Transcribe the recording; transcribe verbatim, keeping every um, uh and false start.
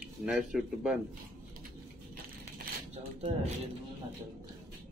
Night shift बंद। चलता है, दिन में ना चलता है।